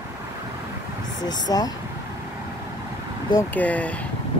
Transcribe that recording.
C'est ça. Donc.